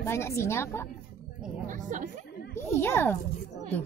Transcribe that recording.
Banyak sinyal kok. Iya. Tuh.